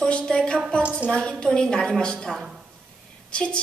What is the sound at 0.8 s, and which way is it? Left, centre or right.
Speech, right.